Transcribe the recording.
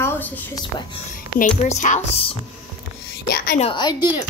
House. It's just my neighbor's house. Yeah, I know. I didn't.